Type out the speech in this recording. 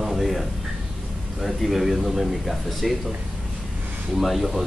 Buenos días. Estoy aquí bebiéndome mi cafecito y Mayo.